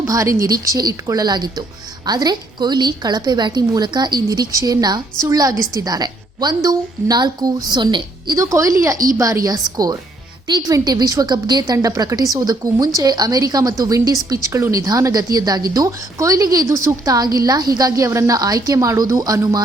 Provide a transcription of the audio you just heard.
ಭಾರಿ ನಿರೀಕ್ಷೆ ಇಟ್ಕೊಳ್ಳಲಾಗಿತ್ತು. ಆದರೆ ಕೊಹ್ಲಿ ಕಳಪೆ ಬ್ಯಾಟಿಂಗ್ ಮೂಲಕ ಈ ನಿರೀಕ್ಷೆಯನ್ನ ಸುಳ್ಳಾಗಿಸ್ತಿದ್ದಾರೆ. 1-4-0 ಇದು ಕೊಹ್ಲಿಯ ಈ ಬಾರಿಯ ಸ್ಕೋರ್. ಟಿ20 ವಿಶ್ವಕಪ್ಗೆ ತಂಡ ಪ್ರಕಟಿಸುವುದಕ್ಕೂ ಮುಂಚೆ ಅಮೆರಿಕ ಮತ್ತು ವಿಂಡೀಸ್ ಪಿಚ್ಗಳು ನಿಧಾನಗತಿಯದ್ದಾಗಿದ್ದು, ಕೊಹ್ಲಿಗೆ ಇದು ಸೂಕ್ತ ಆಗಿಲ್ಲ. ಹೀಗಾಗಿ ಅವರನ್ನ ಆಯ್ಕೆ ಮಾಡೋದು ಅನುಮಾನ.